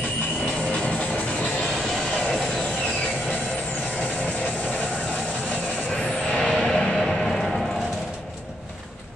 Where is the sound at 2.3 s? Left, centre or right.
Centre.